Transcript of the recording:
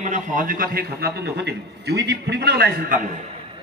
মানে সহযোগত সেই ঘটনাটো নঘটিল। জুই দি ফুৰিবলৈ ওলাইছিল বাংলো।